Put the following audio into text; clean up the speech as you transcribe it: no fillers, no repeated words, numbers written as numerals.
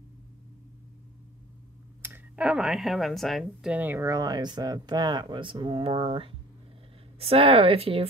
Oh my heavens, I didn't even realize that that was more. So if you